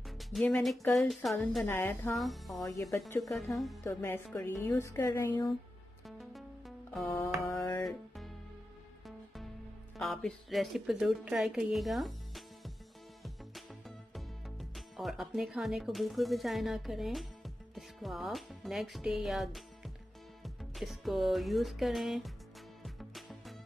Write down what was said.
ये मैंने कल सालन बनाया था और ये बच चुका था, तो मैं इसको रीयूज़ कर रही हूँ। और आप इस रेसिपी को ज़रूर ट्राई करिएगा और अपने खाने को बिल्कुल भी ज़ाया ना करें। इसको आप नेक्स्ट डे या इसको यूज़ करें।